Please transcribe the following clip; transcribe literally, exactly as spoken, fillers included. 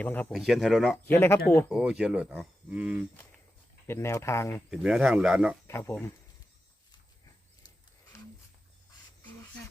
บ้างครับผม ให้เขียนให้แล้วเนาะ เขียนเลยครับปู่ โอ้เขียนเลยเอาอืม เป็นแนวทาง เป็นแนวทางหลานเนาะ ครับผม